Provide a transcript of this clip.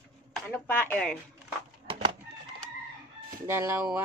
Ano pa, Air? Dalawa.